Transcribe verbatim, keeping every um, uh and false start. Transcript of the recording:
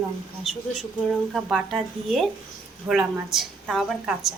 লঙ্কা, শুধু শুকনো লঙ্কা বাটা দিয়ে ভোলা মাছ, তাও আবার কাঁচা।